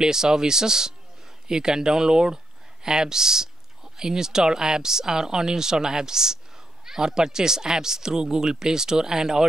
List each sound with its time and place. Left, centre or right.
0.0 s speech: centre